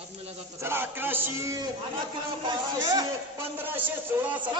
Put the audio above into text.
चला 1100, 11, 1200, 1500, 16.